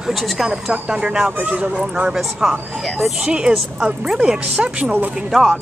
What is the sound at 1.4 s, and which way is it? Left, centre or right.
Speech, right.